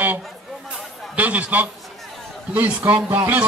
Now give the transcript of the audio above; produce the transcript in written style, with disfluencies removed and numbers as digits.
This is not. Please come back. Please.